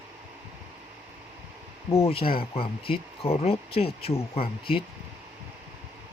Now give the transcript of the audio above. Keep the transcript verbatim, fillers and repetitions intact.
บูชาความคิด เคารพเชิดชูความคิด